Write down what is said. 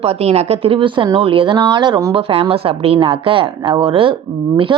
பார்த்தீங்கன்னாக்க திருவிசநூல் எதனால் ரொம்ப ஃபேமஸ் அப்படின்னாக்க ஒரு மிக